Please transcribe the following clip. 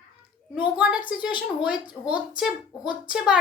No contact situation হচ্ছে।